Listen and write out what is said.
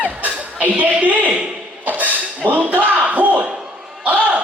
ไอ้เด็กดี มึงกล้าพูด เออ